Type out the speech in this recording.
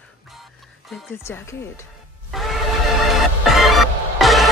Like this jacket.